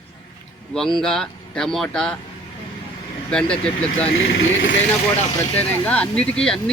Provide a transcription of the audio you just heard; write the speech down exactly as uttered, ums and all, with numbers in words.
వంగ, tomato, బెండ చెట్లకు కానీ ఏదికైనా కూడా ప్రత్యేకంగా అన్నిటికీ అన్ని.